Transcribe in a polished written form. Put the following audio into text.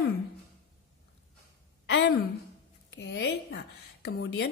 M. Oke, nah kemudian